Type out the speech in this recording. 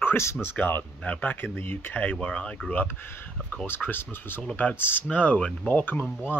Christmas garden. Now, back in the UK where I grew up, of course, Christmas was all about snow and Morecambe and